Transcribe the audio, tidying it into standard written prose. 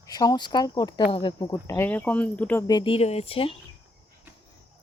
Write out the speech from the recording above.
সংস্কার করতে হবে পুকুরটা। এরকম দুটো বেদি রয়েছে।